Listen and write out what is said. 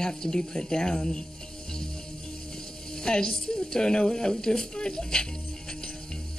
Have to be put down. I just don't know what I would do if my dog had to be put down.